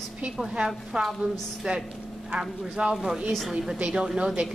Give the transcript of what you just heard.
People have problems that are resolved more easily, but they don't know they